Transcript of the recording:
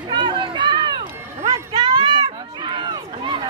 Come on, Skylar!